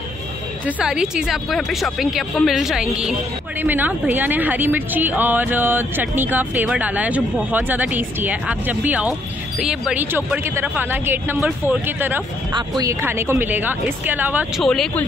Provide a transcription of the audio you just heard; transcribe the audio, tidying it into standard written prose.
तो सारी चीज़ें आपको यहाँ पे शॉपिंग की आपको मिल जाएंगी। बड़े में ना भैया ने हरी मिर्ची और चटनी का फ्लेवर डाला है जो बहुत ज़्यादा टेस्टी है। आप जब भी आओ तो ये बड़ी चौपड़ की तरफ आना, गेट नंबर 4 की तरफ आपको ये खाने को मिलेगा। इसके अलावा छोले।